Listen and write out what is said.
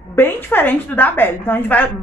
Bem diferente do da Belle. Então a gente vai